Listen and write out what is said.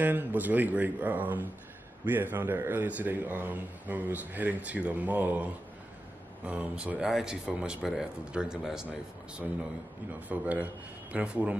Was really great. We had found out earlier today when we was heading to the mall. So I actually felt much better after drinking last night. So feel better. Putting food on.